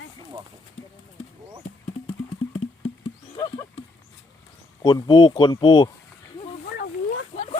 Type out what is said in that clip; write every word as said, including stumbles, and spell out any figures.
คนปูคนปู คนละหัว